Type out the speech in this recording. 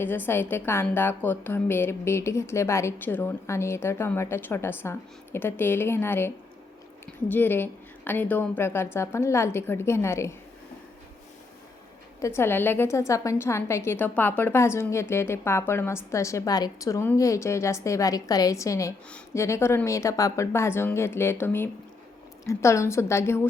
जसं इथे कांदा, कोथिंबीर, बीट घेतले बारीक चिरून आणि इथं टोमॅटो छोटासा, इथं तेल घेणार आहे, जिरे आणि दोन प्रकारचा आपण लाल तिखट घेणार आहे. तर चला लगेचच आपण छानपैकी इथं पापड भाजून घेतले. ते पापड मस्त असे बारीक चिरून घ्यायचे, जास्त बारीक करायचे नाही, जेणेकरून मी इथं पापड भाजून घेतले. तुम्ही तळूनसुद्धा घेऊ.